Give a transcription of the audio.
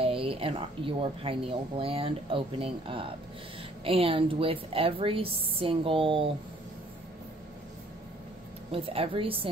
And your pineal gland opening up. And with every single